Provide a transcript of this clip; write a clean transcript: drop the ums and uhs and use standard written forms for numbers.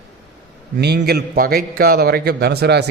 நீங்கள் பகைக்காத வரைக்கும் தனுசு ராசி.